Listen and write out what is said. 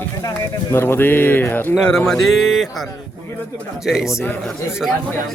नर्मदे हर. नर्मदे हर. जय Shri.